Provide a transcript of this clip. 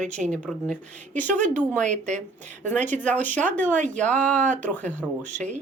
Речей непроданих. І що ви думаєте? Значить, заощадила я трохи грошей.